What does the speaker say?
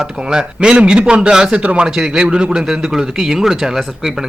பார்த்துக்கோங்களேன். மேலும் இது போன்ற அரசியல் தொடர்பான செய்திகளை உடனுக்குடன் தெரிந்து கொள்வதற்கு எங்களோட சேனலை சப்ஸ்கிரைப் பண்ணுங்க.